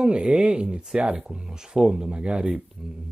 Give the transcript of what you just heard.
E iniziare con uno sfondo magari.